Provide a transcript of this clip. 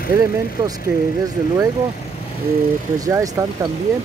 Elementos que desde luego pues ya están también.